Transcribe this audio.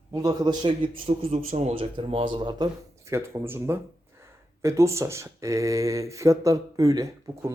Burada arkadaşlar 79.90 olacaktır mağazalarda fiyat konusunda. Ve dostlar, fiyatlar böyle bu konu.